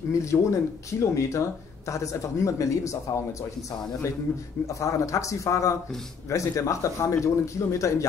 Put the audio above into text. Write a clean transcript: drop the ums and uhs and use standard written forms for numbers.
Millionen Kilometer, da hat jetzt einfach niemand mehr Lebenserfahrung mit solchen Zahlen. Ja, vielleicht ein erfahrener Taxifahrer, ich weiß nicht, der macht ein paar Millionen Kilometer im Jahr.